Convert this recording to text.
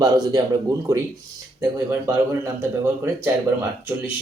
12 যদি আমরা গুণ করি, দেখো এবার 12 ঘরের নামটা ব্যবহার করে 4 12 48।